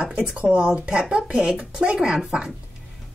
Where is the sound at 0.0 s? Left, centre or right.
Centre.